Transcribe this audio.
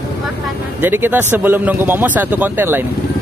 Makanan. Jadi kita sebelum nunggu Momo satu konten lah ini.